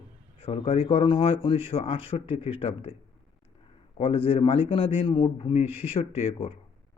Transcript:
সরকারিকরণ হয় 1968 খ্রিস্টাব্দে। কলেজের মালিকানাধীন মোট ভূমি 66 একর।